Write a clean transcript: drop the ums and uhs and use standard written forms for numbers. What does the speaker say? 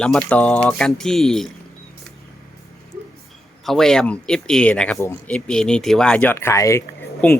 เรามาต่อกันที่ Power Amp FA นะครับผม FA นี่ถือว่ายอดขายพุ่ง